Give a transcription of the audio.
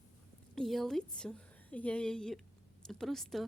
Ялицю я її просто.